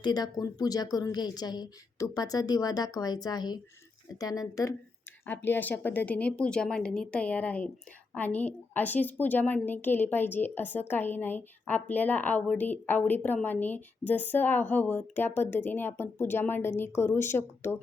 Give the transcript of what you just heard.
दाखवून पूजा करून घ्यायची आहे. तुपाचा दिवा दाखवायचा आहे. त्यानंतर आपली अशा पद्धतीने पूजा मांडणी तयार आहे. आणि अशीच पूजा मांडणी केली पाहिजे असं काही नाही. आपल्याला आवडीप्रमाणे जसं हवं त्या पद्धतीने आपण पूजा मांडणी करू शकतो.